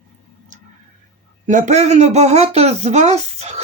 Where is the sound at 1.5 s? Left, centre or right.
Right.